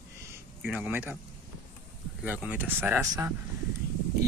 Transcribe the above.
Y una cometa. La cometa Sarasa.